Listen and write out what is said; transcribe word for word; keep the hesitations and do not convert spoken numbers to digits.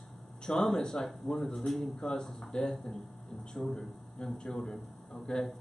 Trauma is like one of the leading causes of death in, in children, young children, okay?